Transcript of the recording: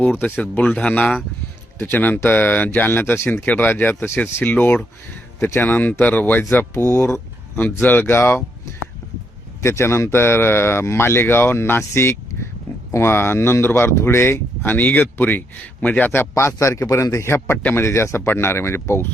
तसेच बुलढाणा, त्याच्यानंतर जालन्याचा सिंदखेड राजा, तसेच सिल्लोड, त्याच्यानंतर वैजापूर, जळगाव, त्याच्यानंतर मालेगाव, नाशिक, नंदुरबार, धुळे आणि इगतपुरी. म्हणजे आता 5 तारखेपर्यंत ह्या पट्ट्यामध्ये जास्त पडणार आहे म्हणजे पाऊस.